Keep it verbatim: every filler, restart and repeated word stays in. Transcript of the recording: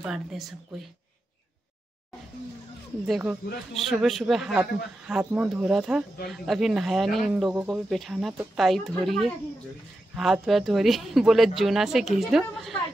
बांटते हैं सबको। देखो सुबह सुबह हाथ हाथ मुंह धो रहा था, अभी नहाया नहीं, इन लोगों को भी बैठाना तो ताई धो रही है, हाथ पैर धो रही, बोले जूना से खींच दो।